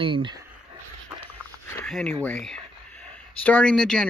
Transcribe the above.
Anyway, starting the generator.